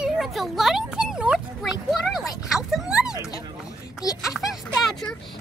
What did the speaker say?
Here at the Ludington North Breakwater Lighthouse in Ludington. The SS Badger.